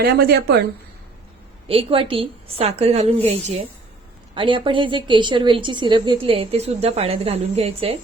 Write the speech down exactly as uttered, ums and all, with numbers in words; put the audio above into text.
पाण्यामध्ये आपण एक वाटी साखर घालून घ्यायची आहे आणि आपण हे जे केशर वेलची सिरप घेतले ते सुद्धा पाण्यात घालून घ्यायचे आहे.